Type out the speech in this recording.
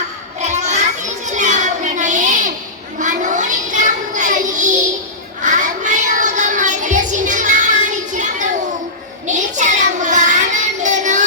ప్రకాశించులాగుననే మనోనిగ్రహము కలిగి ఆత్మయోగం అభ్యసించిన వాని చిత్తము నిశ్చలముగా నుండును.